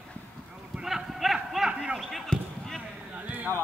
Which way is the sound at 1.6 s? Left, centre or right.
Centre.